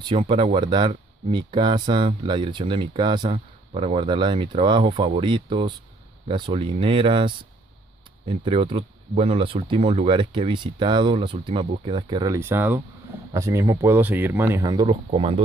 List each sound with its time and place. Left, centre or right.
0.0 s speech: centre